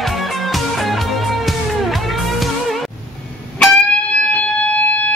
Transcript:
(no speech)